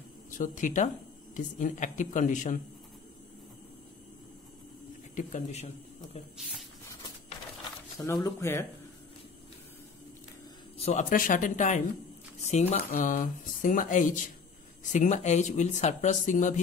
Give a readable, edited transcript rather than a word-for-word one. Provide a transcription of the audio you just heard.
So theta, it is in active condition. Active condition. Okay. So now look here. So after certain time, sigma H will surpass sigma V.